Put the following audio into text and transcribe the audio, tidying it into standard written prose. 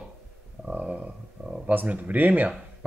возьмет время.